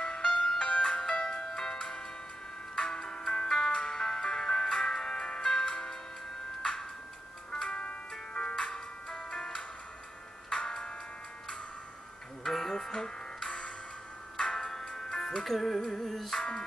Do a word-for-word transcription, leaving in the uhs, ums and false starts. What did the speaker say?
A ray of hope flickers.